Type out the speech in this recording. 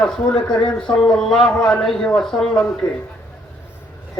রাসূল করিম সাল্লাল্লাহু আলাইহি ওয়াসাল্লামকে।